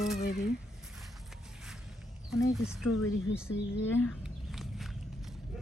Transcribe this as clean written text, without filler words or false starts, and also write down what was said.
Strawberry, অনেক strawberry হয়েছে এই যে।